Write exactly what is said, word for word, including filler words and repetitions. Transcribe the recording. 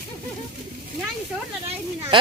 ง่ายสุดละได้นี่นะ